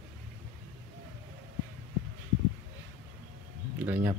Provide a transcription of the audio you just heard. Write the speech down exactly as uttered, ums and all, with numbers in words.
Rồi nhập.